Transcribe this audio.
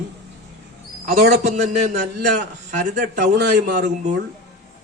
അതോടൊപ്പം തന്നെ നല്ല ഹരിത ടൗണായി മാറുമ്പോൾ.